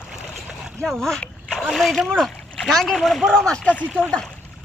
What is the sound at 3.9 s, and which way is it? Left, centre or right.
Speech, centre.